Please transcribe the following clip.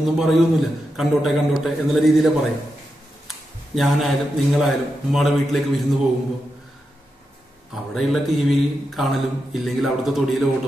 ഒന്നും പറയൊന്നുമില്ല, കണ്ടോട്ടെ കണ്ടോട്ടെ എന്നുള്ള രീതിയിലേ പറയാം. ഞാനായാലും നിങ്ങളായാലും ഉമ്മയുടെ വീട്ടിലേക്ക് വിരുന്ന് പോകുമ്പോൾ അവിടെയുള്ള TV കാണലും ഇല്ലെങ്കിൽ അവിടുത്തെ തൊടിയിലെ ഓട്ടോ.